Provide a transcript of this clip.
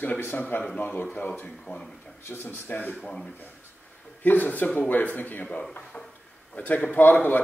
Going to be some kind of nonlocality in quantum mechanics, just in standard quantum mechanics. Here's a simple way of thinking about it. I take a particle, I